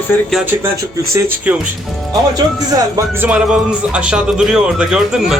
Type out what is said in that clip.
Teleferik gerçekten çok yükseğe çıkıyormuş. Ama çok güzel. Bak bizim arabamız aşağıda duruyor orada, gördün mü?